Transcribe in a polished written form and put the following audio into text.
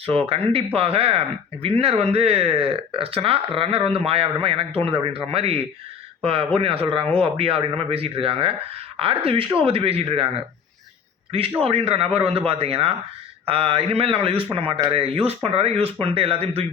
So கண்டிப்பாக winner வந்து Archana, runner வந்து மாயா அப்படிமா எனக்கு தோணுது அப்படின்ற மாதிரி பூர்ணிமா சொல்கிறாங்க. ஓ அப்படியா அப்படின்ற மாதிரி பேசிகிட்டு இருக்காங்க. அடுத்து விஷ்ணுவை பற்றி பேசிகிட்டு இருக்காங்க. விஷ்ணு அப்படின்ற நபர் வந்து பார்த்தீங்கன்னா இனிமேல் நம்மளை யூஸ் பண்ண மாட்டார், யூஸ் பண்ணுறாரு, யூஸ் பண்ணிட்டு எல்லாத்தையும் தூக்கி.